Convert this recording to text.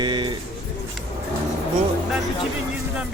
Bu Ben 2020'den.